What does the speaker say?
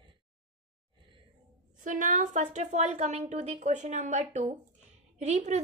So now first of all coming to the question number 2. Represent.